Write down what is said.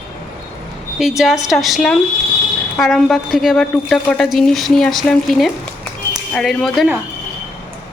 এই জাস্ট আসলাম আরামবাগ থেকে, আবার টুকটাক কটা জিনিস নিয়ে আসলাম কিনে। আর এর মধ্যে না।